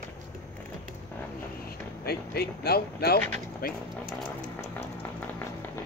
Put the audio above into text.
Ei, ei, não, não, vem.